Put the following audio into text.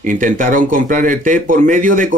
Intentaron comprar el té por medio de